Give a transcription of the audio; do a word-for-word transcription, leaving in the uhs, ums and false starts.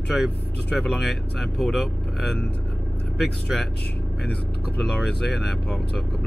Drove, just drove along it and pulled up, and a big stretch, and there's a couple of lorries here now parked up, a couple.